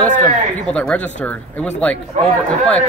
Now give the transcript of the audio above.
List of people that registered, it was like over, it was probably a